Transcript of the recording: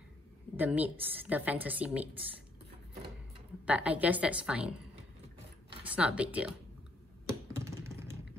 The mitts, the fantasy mitts. But I guess that's fine. It's not a big deal.